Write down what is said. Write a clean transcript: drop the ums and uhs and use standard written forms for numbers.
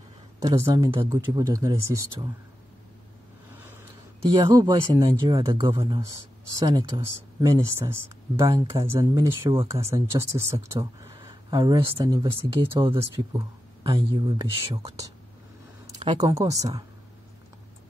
That does not mean that good people does not exist too. The Yahoo boys in Nigeria are the governors, senators, ministers, bankers, and ministry workers and justice sector. Arrest and investigate all those people and you will be shocked. I concur, sir.